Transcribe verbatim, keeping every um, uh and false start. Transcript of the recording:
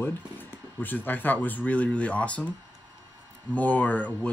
Wood, which is, I thought was really, really awesome. More wood.